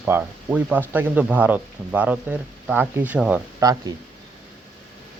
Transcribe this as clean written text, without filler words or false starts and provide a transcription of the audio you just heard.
পাড়। ওই পাশটা কিন্তু ভারতের টাকি শহর, টাকি।